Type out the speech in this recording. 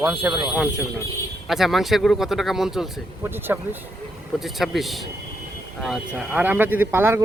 171। 171। আচ্ছা, মাংসের গরু কত টাকা মন চলছে? 25-26। 25-26। আচ্ছা, আর আমরা যদি পালার।